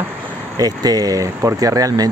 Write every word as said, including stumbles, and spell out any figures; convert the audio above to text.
este, porque realmente